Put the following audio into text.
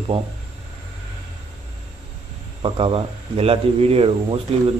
பக்காவாக எல்லாத்தையும் video mostly வந்து.